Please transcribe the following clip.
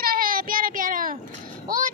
है प्यारा प्यारा। ओ।